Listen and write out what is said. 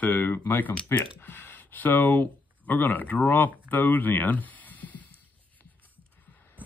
To make them fit. So we're going to drop those in.